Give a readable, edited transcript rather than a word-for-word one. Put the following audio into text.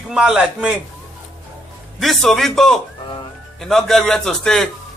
Man like me. This Ovigbo, e no get where to stay.